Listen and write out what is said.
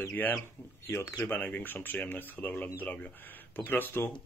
Wie i odkrywa największą przyjemność z hodowlą drobiu. Po prostu.